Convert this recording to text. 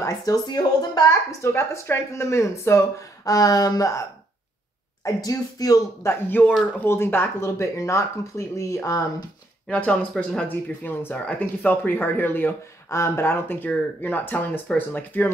I still see you holding back. We still got the Strength in the Moon. So I do feel that you're holding back a little bit. You're not completely, you're not telling this person how deep your feelings are. I think you fell pretty hard here, Leo. But I don't think you're not telling this person. Like if you're in